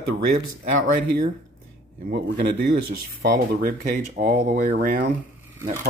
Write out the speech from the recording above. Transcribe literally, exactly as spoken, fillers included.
The ribs out right here, and what we're gonna do is just follow the rib cage all the way around. And that part.